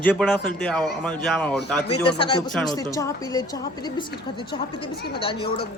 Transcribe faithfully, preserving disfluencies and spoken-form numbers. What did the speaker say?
जे पण असेल ते आव- आम्हाला जाम आवडतं. आजचं मी तर जेवण पण खूप छान सकाळपासून नुसते होतं. चहा पिले, चहा पिले, बिस्किट खाते, चहा पिते, बिस्किट खाते आणि एवढं.